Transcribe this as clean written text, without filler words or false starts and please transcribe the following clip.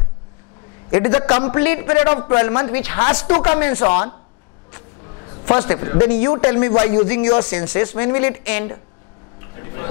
It is a complete period of 12 months which has to commence on 1st April. Then you tell me, by using your senses, when will it end?